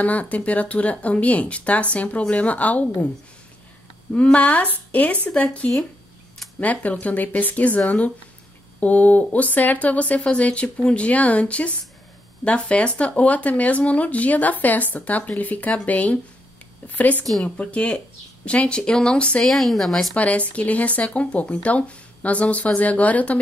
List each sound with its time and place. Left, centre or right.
0.0 s speech: left
4.1 s speech: left
19.4 s speech: centre
20.2 s speech: left